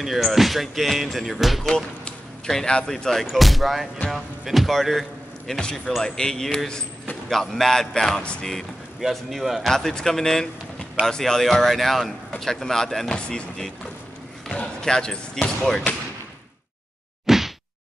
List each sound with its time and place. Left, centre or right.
0.0 s speech: centre
2.4 s speech: centre
5.5 s speech: centre
8.2 s speech: centre
9.0 s speech: centre
9.8 s speech: centre
17.3 s whack: centre